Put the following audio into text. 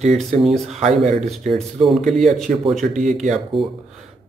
State से, means high merit state से, तो उनके लिए अच्छी अपॉर्चुनिटी है कि आपको।